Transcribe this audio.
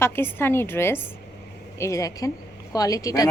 Pakistani dress, এই যে দেখেন কোয়ালিটিটা।